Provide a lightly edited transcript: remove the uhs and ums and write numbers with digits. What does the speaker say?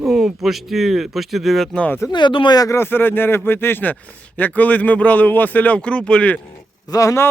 Ну, почти 19. Ну, я думаю, якраз середнє арифметичне, як колись ми брали у Василя в Круполі, загнали.